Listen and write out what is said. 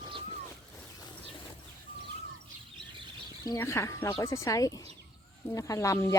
นี่นะคะ เราก็จะใช้ นี่นะคะลำ